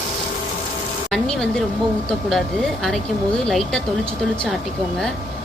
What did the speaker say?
தண்ணி வந்து ரொம்ப ஊற்றக்கூடாது. அரைக்கும் போது லைட்டாக தொளிச்சு தொளிச்சு ஆட்டிக்கோங்க.